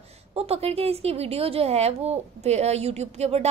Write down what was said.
वो पकड़ के इसकी वीडियो जो है वो यूट्यूब के ऊपर।